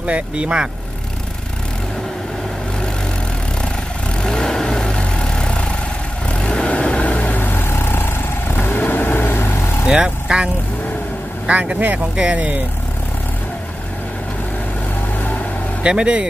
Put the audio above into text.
เลยดีมาก เนี่ยครับการกระแทกของแกนี่ แกไม่ได้